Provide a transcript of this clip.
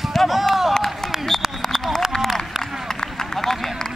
Panowie!